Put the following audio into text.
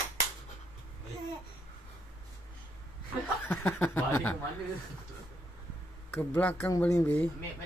Balik ke mana? Ke belakang baling, Bi.